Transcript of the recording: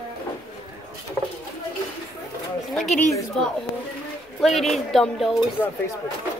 Look at these butthole. Look at these dumb does. On Facebook.